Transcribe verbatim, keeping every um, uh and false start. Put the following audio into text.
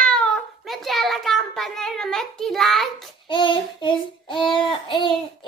Ciao, metti alla campanella, metti like e, e, e, e.